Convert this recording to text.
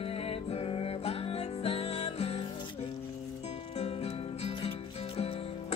Forever my family.